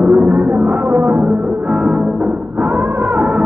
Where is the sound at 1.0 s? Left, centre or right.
Right.